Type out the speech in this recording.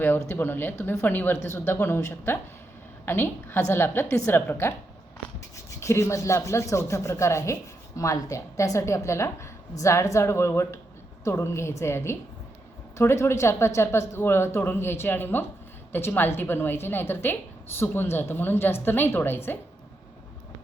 तव्यावरती बनवले आहे. तुम्ही फणीवरती सुद्धा बनवू शकता. आणि हा झाला आपला तिसरा प्रकार. खिरीमधला आपला चौथा प्रकार आहे मालत्या. त्यासाठी आपल्याला जाड जाड वळवट तोडून घ्यायचं आहे. आधी थोडे थोडे 4-5 4-5 तोडून घ्यायचे आणि मग त्याची मालती बनवायची, नाहीतर ते सुकून जातं, म्हणून जास्त नाही तोडायचे.